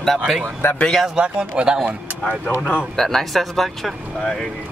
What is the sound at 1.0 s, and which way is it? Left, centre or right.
Speech, centre.